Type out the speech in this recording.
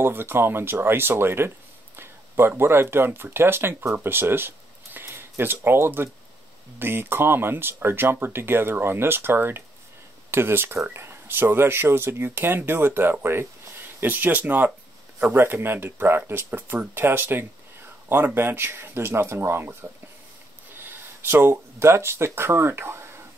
All of the commons are isolated, but what I've done for testing purposes is all of the commons are jumpered together on this card to this card. So that shows that you can do it that way. It's just not a recommended practice, but for testing on a bench, there's nothing wrong with it. So that's the current